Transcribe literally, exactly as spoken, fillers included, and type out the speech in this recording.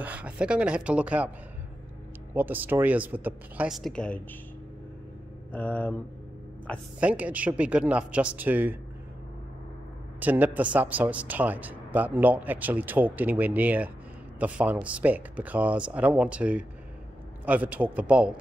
I think I'm going to have to look up what the story is with the Plastigage. Um, I think it should be good enough just to to nip this up so it's tight, but not actually torqued anywhere near the final spec, because I don't want to over torque the bolt.